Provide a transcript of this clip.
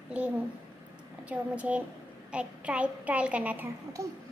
ली हूँ, जो मुझे एक ट्रायल करना था। ओके।